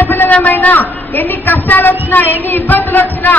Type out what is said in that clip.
పిల్లలమైనా ఎన్ని కష్టాలు వచ్చినా, ఎన్ని ఇబ్బందులు వచ్చినా.